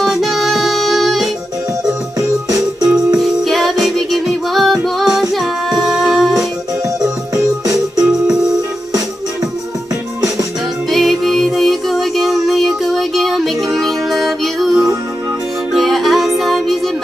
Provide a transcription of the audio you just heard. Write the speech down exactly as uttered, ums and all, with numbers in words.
Night. Yeah, baby, give me one more night. But baby, there you go again, there you go again, making me love you. Yeah, I stopped using my